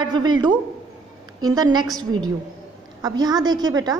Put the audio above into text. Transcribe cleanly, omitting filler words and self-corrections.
We will do in the next video. अब यहाँ देखिए बेटा।